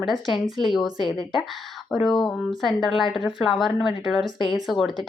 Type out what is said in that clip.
നമ്മുടെ stencil use ചെയ്തിട്ട് ഒരു സെൻറ്ററിലായിട്ടൊരു ഫ്ലവറിന് വേണ്ടിയിട്ടുള്ളൊരു സ്പേസ് കൊടുത്തിട്ട്.